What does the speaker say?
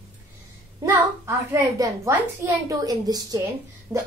Now, after I've done 1, 3 and 2 in this chain, the